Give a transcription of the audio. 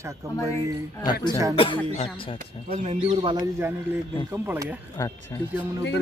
शाकंभरी, खाटू श्याम जी। अच्छा। बस मेहंदीपुर बालाजी जाने के लिए एक दिन कम पड़ गया। क्योंकि हमने उधर।